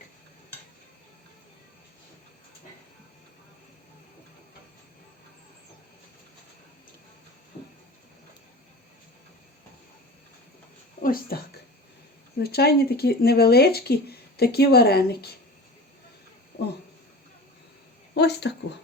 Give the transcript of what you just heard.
Ось так. Звичайні такі невеличкі такі вареники. О. Ось таку.